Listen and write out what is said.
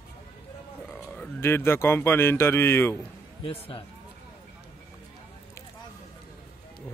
Did the company interview you? Yes, sir.